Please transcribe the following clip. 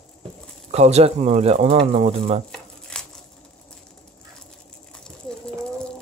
Kalacak mı öyle? Onu anlamadım ben.